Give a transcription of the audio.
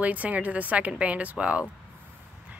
Lead singer to the second band as well.